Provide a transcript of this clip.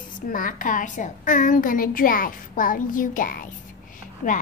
This is my car, so I'm gonna drive while you guys ride.